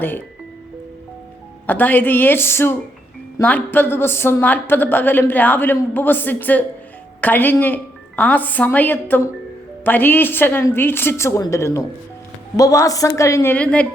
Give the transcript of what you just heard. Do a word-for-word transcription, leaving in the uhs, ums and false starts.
അതായത് യേശു നാൽപ്പത് ദിവസം നാൽപ്പത് പകലും രാവിലും ഉപവസിച്ച് കഴിഞ്ഞ് ആ സമയത്തും പരീക്ഷകൻ വീക്ഷിച്ചു കൊണ്ടിരുന്നു. ഉപവാസം കഴിഞ്ഞ് എഴുന്നേറ്റ്.